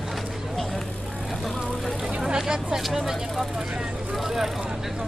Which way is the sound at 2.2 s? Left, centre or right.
Centre.